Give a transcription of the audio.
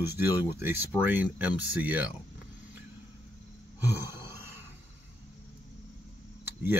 Who's dealing with a sprained MCL. Yeah.